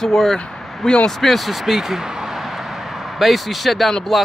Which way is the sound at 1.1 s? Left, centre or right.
Centre.